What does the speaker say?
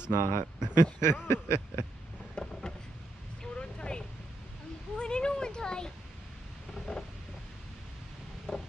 It's not. Hold on tight. I'm holding on tight.